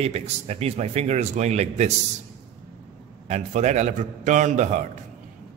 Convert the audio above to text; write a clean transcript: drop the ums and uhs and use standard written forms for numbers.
Apex. That means my finger is going like this. And for that, I'll have to turn the heart.